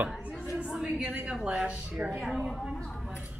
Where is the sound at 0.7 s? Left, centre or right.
Centre.